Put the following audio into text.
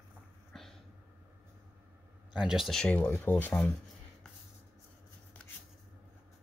And just to show you what we pulled from.